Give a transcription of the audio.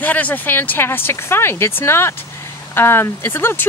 That is a fantastic find. It's not, it's a little too